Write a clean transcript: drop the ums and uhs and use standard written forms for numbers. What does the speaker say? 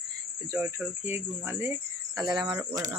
একটু জল টল খেয়ে ঘুমালে তাহলে আর আমার।